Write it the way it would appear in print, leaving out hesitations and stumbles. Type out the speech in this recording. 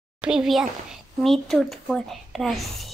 Привет, мы тут в России.